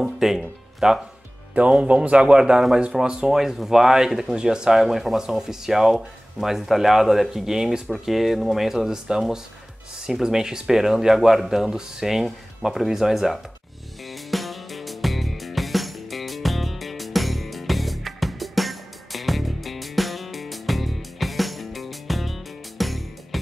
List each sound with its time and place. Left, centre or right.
0.0 s music: centre
0.4 s speech: centre
14.3 s music: centre